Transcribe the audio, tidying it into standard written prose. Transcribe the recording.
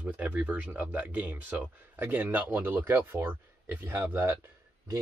With every version of that game. So again, not one to look out for if you have that game.